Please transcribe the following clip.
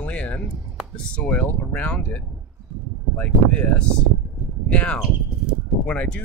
In the soil around it like this. Now, when I do